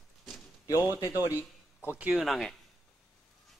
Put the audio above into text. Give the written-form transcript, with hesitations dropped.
両手取り呼吸投げ。